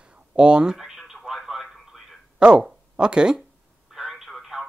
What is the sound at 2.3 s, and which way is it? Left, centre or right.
Speech, centre.